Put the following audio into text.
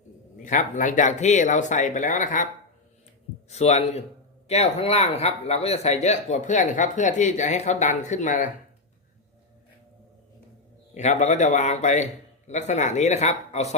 นี่ครับ หลังจากที่เราใส่ไปแล้วนะครับ ส่วนแก้วข้างล่างครับ เราก็จะใส่เยอะกว่าเพื่อนครับ เพื่อที่จะให้เขาดันขึ้นมา นี่ครับ เราก็จะวางไปลักษณะนี้นะครับ เอา